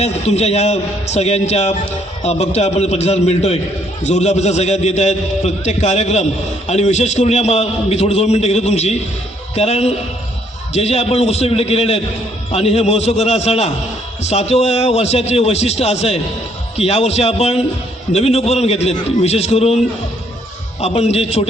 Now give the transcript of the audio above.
तुमच्या ह्या सगळ्यांच्या बघतोय आपण प्रतिसाद मिळतोय, जोरदार प्रतिसाद सगळ्यात देत आहेत प्रत्येक कार्यक्रम. आणि विशेष करून या मी थोडी 2 मिनटं घेतो तुमची, कारण जे जे आपण उत्सव इकडे केलेले आहेत आणि हे महोत्सव करत असताना सातव्या वर्षाचे वैशिष्ट्य असं आहे की ह्या वर्षी आपण नवीन उपकरण घेतलेत. विशेष करून आपण जे छोटे.